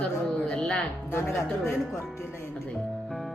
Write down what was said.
ಎಲ್ಲ. ನನಗೆ ಅದ್ರದ್ದೇನು ಕೊರತೆ ಇಲ್ಲ ಎಂದಿಗೂ. ಅದೇ.